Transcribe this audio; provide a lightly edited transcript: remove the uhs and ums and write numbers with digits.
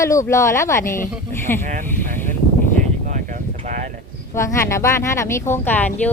รูปหล่อแล้วบัดนี้ ไปทำงานหาเงินแหน่จักหน่อยก็สบายเลย วางหันนะบ้านฮะน่ะมีโครงการอยู